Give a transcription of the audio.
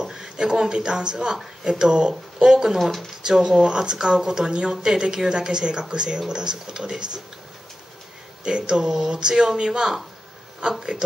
で、 competence は、多くの情報を扱うことによって、できるだけ正確性を出すことです。で、強みは、